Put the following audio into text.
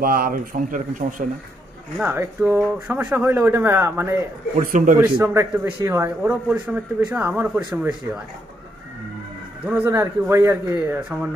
বা আর সংসারের কোনো সমস্যা না? না, একটু সমস্যা হইলে ওইটা মানে পরিশ্রমটা একটু বেশি হয়, ওরও পরিশ্রম একটু বেশি হয়, আমারও পরিশ্রম বেশি হয়, দুজনে আর কি উভয়ই আর কি সমান।